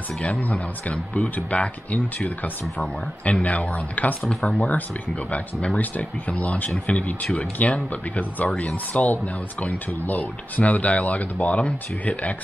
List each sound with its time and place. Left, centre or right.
0.2 s speech: left
4.3 s speech: centre
4.6 s speech: left